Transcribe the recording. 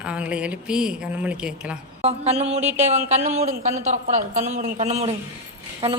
அவங்கள எழுப்பி கண்ணு முழிக்க வைக்கலாம். கண்ணு மூடிட்டே வாங்க. கண்ணு மூடுங்க, கண்ணு திறக்கக்கூடாது. கண்ணு மூடுங்க, கண்ணு மூடுங்க, கண்ணு.